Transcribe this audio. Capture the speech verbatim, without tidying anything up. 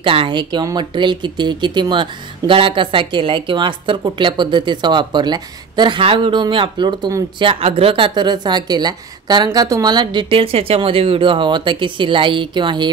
काय आहे किंवा मटेरियल किती आहे, किती म गळा कसा केला आहे किंवा अस्तर कुठल्या पद्धतीचा वापरला आहे. तर हा व्हिडिओ मी अपलोड तुमच्या आग्रहाखातरच हा केला, कारण का तुम्हाला डिटेल्स याच्यामध्ये व्हिडिओ हवा होता की शिलाई किंवा हे.